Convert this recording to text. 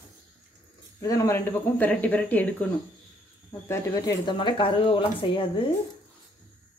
இப்படிதான் நம்ம ரெண்டு பக்கமும் பிரட்டி பிரட்டி எடுக்கணும். பிரட்டி பிரட்டி எடுத்தோம்னாலே கருவெல்லாம் செய்யாது.